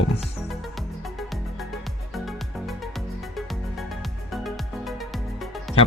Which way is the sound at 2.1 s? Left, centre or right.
Centre.